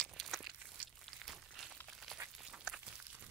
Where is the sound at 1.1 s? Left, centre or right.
Centre.